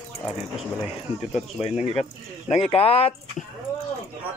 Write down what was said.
Dito sa balay. Dito sa balay nang ikat. Nang ikat.